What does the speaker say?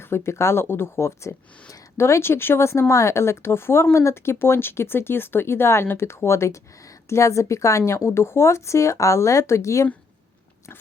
Випікала у духовці. До речі, якщо у вас немає електроформи на такі пончики, це тісто ідеально підходить для запікання у духовці, але тоді